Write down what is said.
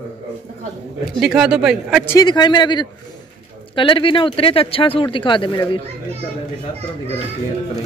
दिखा दो भाई, अच्छी दिखाई मेरा वीर, कलर भी ना उतरे तो अच्छा सूट दिखा दे मेरा वीर। हर तरह की गारंटी है।